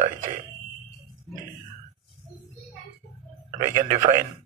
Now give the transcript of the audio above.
Ij. And we can define.